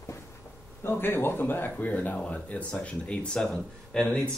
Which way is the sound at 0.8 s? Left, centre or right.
Left.